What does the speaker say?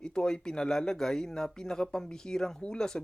Ito ay pinalalagay na pinakapambihirang hula sa